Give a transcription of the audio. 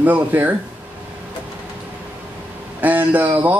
Military. And of all